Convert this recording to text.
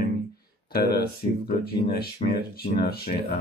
teraz i w godzinę śmierci naszej. Amen.